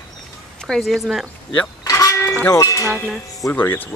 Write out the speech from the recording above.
Crazy, isn't it? Yep. Come on. Madness. We've got to get to work.